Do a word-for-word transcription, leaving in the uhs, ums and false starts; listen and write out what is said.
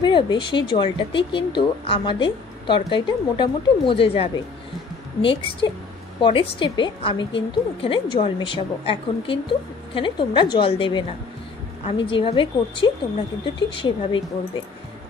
বেরোবে সেই জলটাতেই কিন্তু আমাদের তরকারিটা মোটামুটি মজে যাবে। নেক্সট পরের স্টেপে আমি কিন্তু এখানে জল মেশাবো। এখন কিন্তু এখানে তোমরা জল দেবে না, আমি যেভাবে করছি তোমরা কিন্তু ঠিক সেভাবেই করবে।